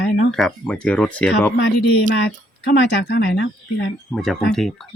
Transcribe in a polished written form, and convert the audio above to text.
เนาะ ครับมาเจอรถเสียก็ ขับมาดีๆมาเข้ามาจากทางไหนนะพี่รัฐ มาจากกรุงเทพครับ